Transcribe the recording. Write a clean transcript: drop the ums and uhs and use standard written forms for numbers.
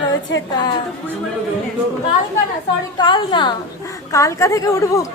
রয়েছে তা কালকা না, সরি কাল না, কালকা থেকে উঠবো।